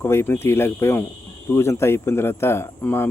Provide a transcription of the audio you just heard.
వైపుని తీయలేకపోయాం. పూజ అంతా అయిపోయిన తర్వాత మా.